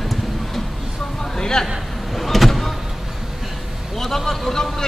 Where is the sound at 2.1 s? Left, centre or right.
Centre.